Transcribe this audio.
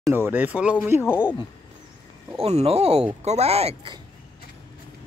No, they follow me home. Oh no, go back.